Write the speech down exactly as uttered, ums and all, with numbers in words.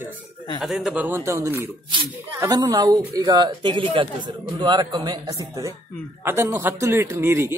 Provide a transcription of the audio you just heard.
ಅದರಿಂದ ಬರುವಂತಹ ಒಂದು ನೀರು, ಅದನ್ನು ನಾವು ಈಗ ತೆಗಿಲಿಕ್ಕೆ ಆಗ್ತದೆ ಸರ್. ಒಂದು ವಾರಕ್ಕೊಮ್ಮೆ ಸಿಗ್ತದೆ. ಅದನ್ನು ಹತ್ತು ಲೀಟರ್ ನೀರಿಗೆ.